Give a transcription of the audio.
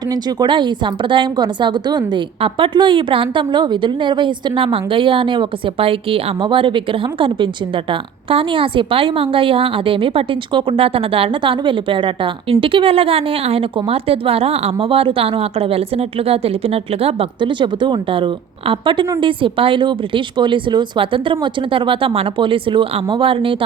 నుంచి కూడా ఈ సంప్రదాయం కొనసాగుతూ ఉంది. అప్పట్లో ఈ ప్రాంతంలో విధులు నిర్వహిస్తున్న మంగయ్య అనే ఒక సిపాయికి అమ్మవారి విగ్రహం కనిపించిందట. కానీ ఆ సిపాయి మంగయ్య అదేమీ పట్టించుకోకుండా తన దారిన తాను వెళ్ళిపోయాడట. ఇంటికి వెళ్ళగానే ఆయన కుమార్తె ద్వారా అమ్మవారు తాను అక్కడ వెలసినట్లుగా తెలిపినట్లుగా భక్తులు చెబుతూ ఉంటారు. అప్పటి నుండి సిపాయిలు, బ్రిటిష్ పోలీసులు, స్వతంత్రం వచ్చిన తర్వాత మన పోలీసులు అమ్మవారిని